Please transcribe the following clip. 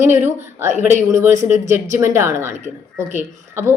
അങ്ങനെ ഒരു ഇവിടെ യൂണിവേഴ്സിന്റെ ഒരു ജഡ്ജ്മെന്റ് ആണ് കാണിക്കുന്നത്. ഓക്കെ, അപ്പോൾ